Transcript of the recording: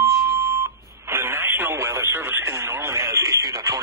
The National Weather Service in Norman has issued a